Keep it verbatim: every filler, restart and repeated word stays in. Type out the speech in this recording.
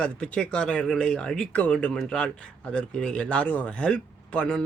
அது பிச்சைக்காரர்களை அழிக்க வேண்டும் என்றால் அதற்கு எல்லாரும் ஹெல்ப் பண்ணணும்.